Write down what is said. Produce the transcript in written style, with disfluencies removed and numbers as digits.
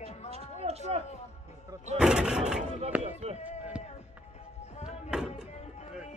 Zabija sve.